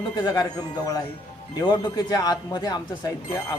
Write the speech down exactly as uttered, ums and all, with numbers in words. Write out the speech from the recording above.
निवडणुकीचा कार्यक्रम जवळ आहे. निवडणुकीच्या आतमध्ये आमचं साहित्य.